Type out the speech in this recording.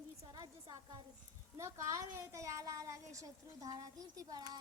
स्वराज्य साकारी. न काळ वेळ याला लागे, शत्रू धारातीर्थी पळाले.